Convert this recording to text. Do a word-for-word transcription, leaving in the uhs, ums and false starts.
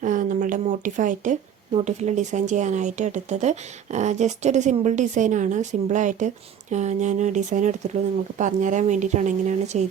നമ്മളുടെ മോട്ടിഫായിട്ട് മോട്ടിഫിൽ ഡിസൈൻ ചെയ്യാനായിട്ട് എടുത്തത്. ജസ്റ്റ് ഒരു സിമ്പിൾ ഡിസൈനാണ്. സിമ്പിളായിട്ട് ഞാൻ ഡിസൈൻ എടുത്തിട്ടുള്ളൂ. നിങ്ങൾക്ക് പറഞ്ഞുതരാൻ വേണ്ടിയിട്ടാണ് എങ്ങനെയാണ് ചെയ്തത്.